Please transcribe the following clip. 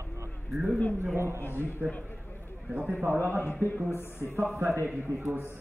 Le numéro 18, présenté par le haras du Pécos, c'est Farfadet du Pécos.